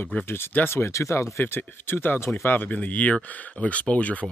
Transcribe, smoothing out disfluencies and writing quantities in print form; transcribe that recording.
Grifters. That's where 2015, 2025 have been the year of exposure for